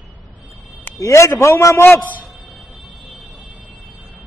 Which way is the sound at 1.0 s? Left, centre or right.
Left.